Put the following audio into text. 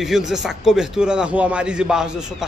Bem-vindos a essa cobertura na rua Marise Barros. Eu sou